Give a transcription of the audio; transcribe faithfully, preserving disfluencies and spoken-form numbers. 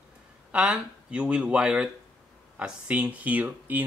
And you will wire it as seen here in.